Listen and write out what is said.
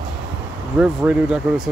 Rivradio.go to.